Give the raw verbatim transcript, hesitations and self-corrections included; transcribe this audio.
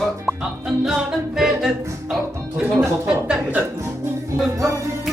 더 털어, 더 털어.